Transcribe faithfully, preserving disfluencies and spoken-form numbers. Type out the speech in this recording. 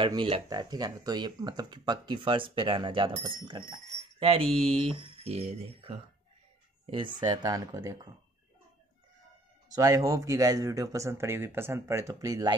गर्मी लगता है, ठीक है ना। तो ये मतलब कि पक्की फर्श पे रहना ज़्यादा पसंद करता है। डैडी ये देखो, इस शैतान को देखो। सो I hope कि गाइस वीडियो पसंद पड़ी होगी, पसंद पड़े तो प्लीज़ लाइक।